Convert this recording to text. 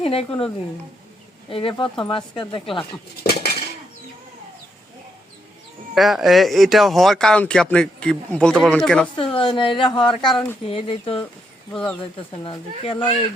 নাই কোনোদিন, এই যে প্রথম আজকে দেখলাম। এটা হওয়ার কারণ কি আপনি কি বলতে পারবেন কেন? বুঝতে পারি না, এটা হওয়ার কারণ কি, এটাই তো বোঝা যাইতেছে না যে কেন এই।